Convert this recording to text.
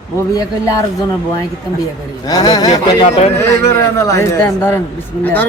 বউ বিয়ে করলে আরেকজনের বউ, আমি কিন্তু বিয়ে করি। কেকটা কাটেন। এই দেন, ধরেন, বিসমিল্লাহ।